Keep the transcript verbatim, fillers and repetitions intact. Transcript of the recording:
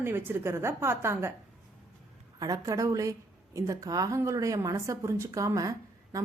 பண்ணி வச்சிருக்கிறத பார்த்தாங்க. அடக்கடவுளே, இந்த காகங்களுடைய மனசை புரிஞ்சுக்காம.